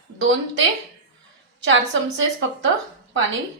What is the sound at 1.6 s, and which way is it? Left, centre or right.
A woman's voice, right.